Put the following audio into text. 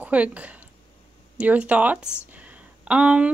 Quick, your thoughts?